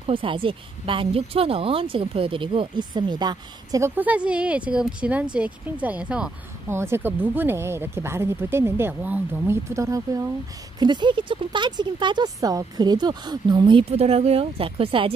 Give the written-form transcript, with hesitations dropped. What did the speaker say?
코사지 16,000원 지금 보여드리고 있습니다. 제가 코사지 지금 지난주에 키핑장에서 제가 묵은에 이렇게 마른 잎을 뗐는데 와, 너무 이쁘더라고요. 근데 색이 조금 빠지긴 빠졌어. 그래도 너무 이쁘더라고요. 자, 코사지.